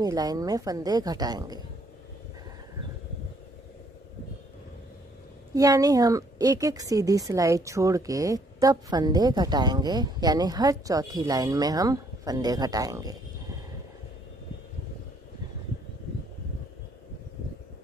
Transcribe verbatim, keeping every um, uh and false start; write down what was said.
Line में फंदे घटाएंगे, यानी हम एक एक सीधी सिलाई छोड़ के तब फंदे घटाएंगे, यानी हर चौथी लाइन में हम फंदे घटाएंगे।